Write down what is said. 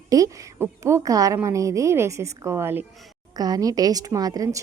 ఉప్పు కారం అనేది వేసేసుకోవాలి. కానీ టేస్ట్ మాత్రం.